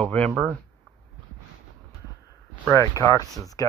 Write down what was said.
November. Brad Cox has got